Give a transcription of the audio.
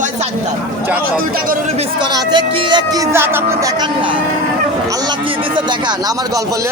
ভাই চার দাঁত। চার দাঁত। দুইটা গরুর বীজ করা আছে। কি কি জাত আপনি দেখান না, আল্লাহ কি দিছে দেখান। আমার গল্প।